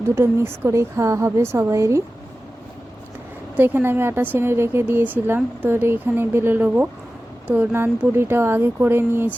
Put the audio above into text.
দুটো মিক্স করেই খাওয়া হবে সবাইরই। তো এখানে আমি আটা ছেনে রেখে দিয়েছিলাম, তো এটা এখানে বেলে নেবো। তো নানপুরিটাও আগে করে নিয়েছি।